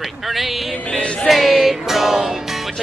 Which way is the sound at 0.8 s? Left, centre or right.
Left.